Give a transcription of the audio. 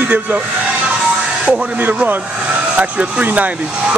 There was a 400-meter run, actually a 390.